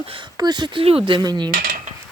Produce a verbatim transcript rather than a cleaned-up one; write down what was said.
Пишуть люди мені.